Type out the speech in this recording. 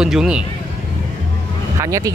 Kunjungi. Hanya